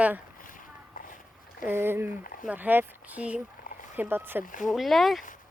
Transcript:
Marchewki, chyba cebulę.